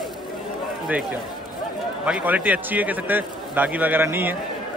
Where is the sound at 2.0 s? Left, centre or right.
Centre.